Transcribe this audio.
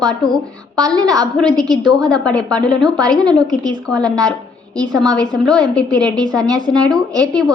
పాటు పల్లెల అభివృద్ధికి దోహదపడే పనులను పరిగణలోకి తీసుకోవాలన్నారు. ఈ సమావేశంలో ఎంపీపీ రెడ్డి సన్యాసినాయుడు, ఏపీఓ.